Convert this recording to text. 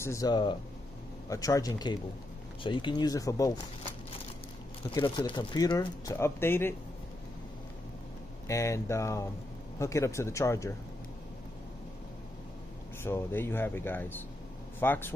This is a charging cable, so you can use it for both. Hook it up to the computer to update it, and hook it up to the charger. So there you have it, guys. Foxwin.